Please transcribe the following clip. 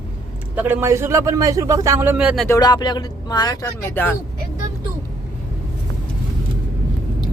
त्याकडे म्हैसूरला पण म्हैसूर पाक चांगलं मिळत नाही तेवढं आपल्याकडे महाराष्ट्रात मिळतात. तूप, एकदम तूप.